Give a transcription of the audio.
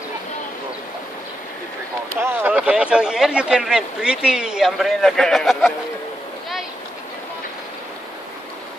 Ah, okay. So here you can rent pretty umbrella girl.